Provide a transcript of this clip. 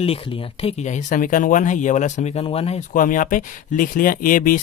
लिख लिया, ठीक। यही समीकरण 1 है, ये वाला समीकरण 1 है, इसको हम यहाँ पे लिख लिया। A B।